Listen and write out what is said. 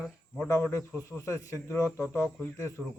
মোটামুটি ফুসফুসের ছিদ্র তত খুলতে শুরু।